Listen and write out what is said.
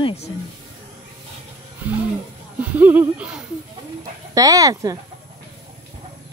Té.